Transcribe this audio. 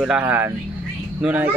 Eskwelahan. Noon ay.